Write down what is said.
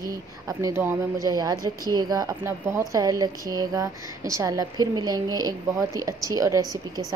अपनी दुआओं में मुझे याद रखिएगा, अपना बहुत ख्याल रखिएगा। इंशाअल्लाह फिर मिलेंगे एक बहुत ही अच्छी और रेसिपी के साथ।